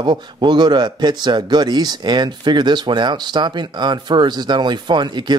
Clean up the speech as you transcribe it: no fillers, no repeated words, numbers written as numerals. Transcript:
We'll go to Pit's Goodies and figure this one out. Stomping on furs is not only fun, it gives